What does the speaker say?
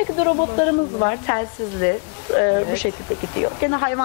Şekilde robotlarımız var, telsizli, bu şekilde gidiyor. Gene hayvan.